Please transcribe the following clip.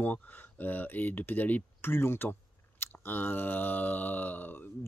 Loin et de pédaler plus longtemps.